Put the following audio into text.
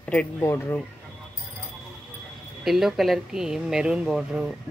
Red border, yellow కలర్కి maroon border.